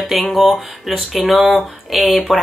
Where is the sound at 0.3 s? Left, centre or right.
Centre.